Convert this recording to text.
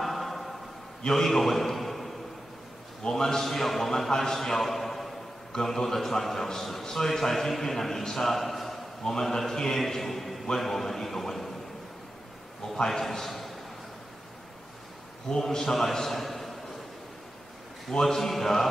有一个问题，我们还需要更多的传教士，所以在今天的弥撒，我们的天主问我们一个问题：我派遣谁？Whom shall I send？我记得。